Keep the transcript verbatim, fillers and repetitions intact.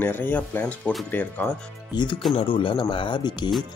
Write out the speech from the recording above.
நிறையா பிளான்ஸ் போட்டுக்கிட்டே இருக்கான். இதுக்கு நடுவில் நம்ம ஆபிக்கு.